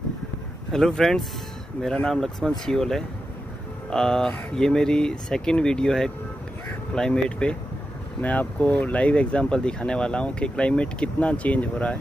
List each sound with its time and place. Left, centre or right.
0.7 s speech: centre